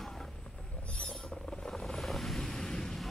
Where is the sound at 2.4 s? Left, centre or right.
Centre.